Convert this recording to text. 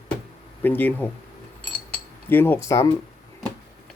เป็นยืน6ยืน6ซ้ำ